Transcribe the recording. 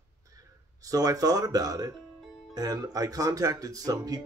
So I thought about it, and I contacted some people.